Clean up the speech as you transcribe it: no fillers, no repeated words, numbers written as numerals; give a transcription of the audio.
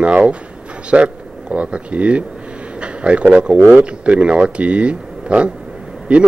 Certo? Coloca aqui, aí coloca o outro terminal aqui, tá? E no